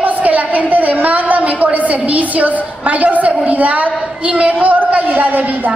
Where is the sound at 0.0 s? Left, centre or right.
Right.